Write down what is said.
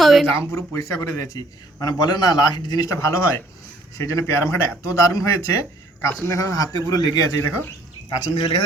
জাম পুরো পরিষ্কার করে দিয়েছি, মানে বলে না লাস্ট জিনিসটা ভালো হয়, সেই জন্য পেয়ারা মাখাটা এত দারুণ হয়েছে। কাসুন্দি দেখো হাতে পুরো লেগে আছে, এই দেখো কাসুন্দি লেগে।